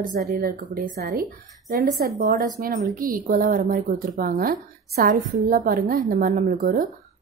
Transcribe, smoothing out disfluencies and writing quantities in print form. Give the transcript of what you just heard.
சரியில் இருக்கக்கூடிய சாரீ. ரெண்டு செட் பார்டர்ஸுமே நம்மளுக்கு ஈக்குவலாக வர மாதிரி கொடுத்துருப்பாங்க. சாரீ ஃபுல்லாக பாருங்கள், இந்த மாதிரி நம்மளுக்கு ஒரு